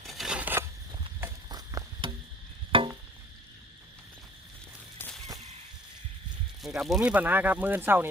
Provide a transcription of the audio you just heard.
นี่ครับบ่มีปัญหาครับมื้อเช้านี่